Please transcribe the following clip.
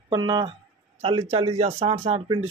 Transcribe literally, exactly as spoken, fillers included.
पन्ना चालीस चालीस या साठ साठ प्रिंट।